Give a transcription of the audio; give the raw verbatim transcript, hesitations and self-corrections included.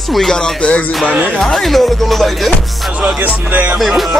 We got off the exit, my nigga. I ain't know it was gonna look like this. Might as well get some damn. I mean, we.